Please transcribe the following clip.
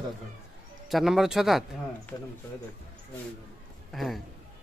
4 নম্বর 6 দাঁত। হ্যাঁ, 4 নম্বর 6 দাঁত। হ্যাঁ।